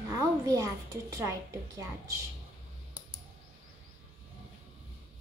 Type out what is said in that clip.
Now we have to try to catch.